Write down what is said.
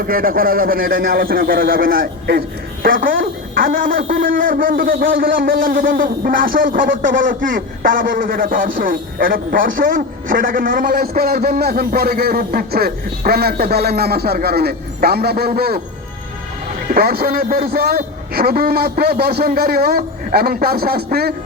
এটা করা যাবে না, এটা নিয়ে আলোচনা করা যাবে না। এই তখন আমি আমার কুমিল্লার বন্ধুকে কল দিলাম, বললাম যে বন্ধু তুমি আসল খবরটা বলো কি? তারা বললো যে এটা ধর্ষণ, এটা ধর্ষণ, সেটাকে নর্মালাইজ করার জন্য এখন পরে গিয়ে রূপ দিচ্ছে কোন একটা দলের নাম আসার কারণে। তা আমরা বলবো ধর্ষণের পরিচয় শুধুমাত্র ধর্ষণকারী হোক এবং তার শাস্তি।